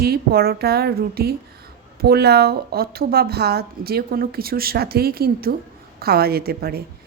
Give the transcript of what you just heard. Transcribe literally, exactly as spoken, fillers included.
পরোটা, রুটি, পোলাও অথবা ভাত যে কোনো কিছুর সাথেই কিন্তু খাওয়া যেতে পারে।